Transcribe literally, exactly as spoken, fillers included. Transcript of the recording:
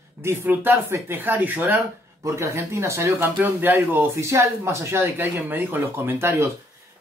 Disfrutar, festejar y llorar porque Argentina salió campeón de algo oficial, más allá de que alguien me dijo en los comentarios.